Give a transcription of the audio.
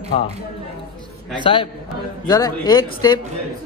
हा साहेब, जरा एक स्टेप.